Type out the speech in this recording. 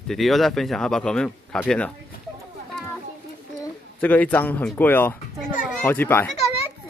弟弟又在分享他宝可梦卡片了。这个一张很贵哦，真的吗？好几百。这个是。